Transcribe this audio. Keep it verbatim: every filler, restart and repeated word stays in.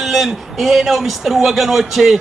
ይሄ ነው ምስጢሩ ወገኖቼ።